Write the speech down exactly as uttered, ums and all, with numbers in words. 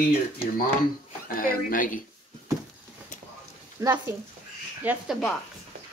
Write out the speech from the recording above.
Your, your mom and Maggie. Nothing. Just a box.